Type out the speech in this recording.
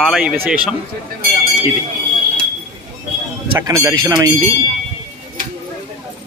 ఆలయ విశేషం ఇది. చక్కని దర్శనమైంది.